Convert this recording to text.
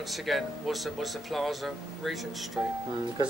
Once again, was the Plaza, Regent Street. Because